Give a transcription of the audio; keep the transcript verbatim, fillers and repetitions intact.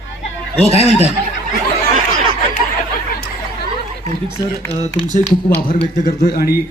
हो, काय म्हणताय? कौतिक सर, अ, तुमचे खूप खूप आभार व्यक्त करतोय आणि.